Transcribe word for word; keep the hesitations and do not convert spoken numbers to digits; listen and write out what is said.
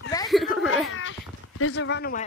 There's a runaway.